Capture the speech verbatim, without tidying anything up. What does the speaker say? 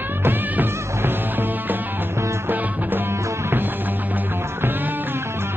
(no speech)